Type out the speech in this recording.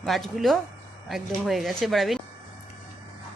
মাছগুলো একদম হয়ে গেছে। এবার আমি